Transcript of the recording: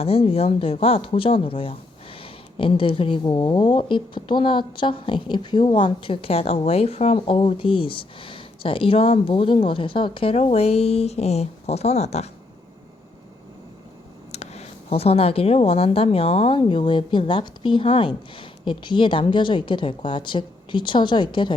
많은 위험들과 도전으로요. And 그리고 if 또 나왔죠? If you want to get away from all these. 자, 이러한 모든 것에서 get away, 예, 벗어나다. 벗어나기를 원한다면 you will be left behind. 예, 뒤에 남겨져 있게 될 거야. 즉 뒤처져 있게 될.